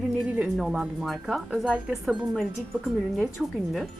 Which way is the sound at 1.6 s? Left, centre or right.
Centre.